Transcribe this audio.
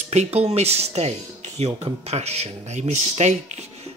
People mistake your compassion. They mistake